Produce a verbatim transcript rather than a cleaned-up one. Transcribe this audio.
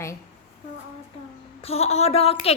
ทออดอ ทออดอเก่ง